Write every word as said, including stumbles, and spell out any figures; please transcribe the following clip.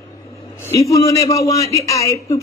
If you never want the hype,